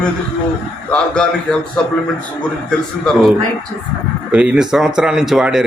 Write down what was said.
Organic health supplements గురించి తెలిసిన తర్వాత ఇన్ని సంవత్సరాల నుంచి వాడారు.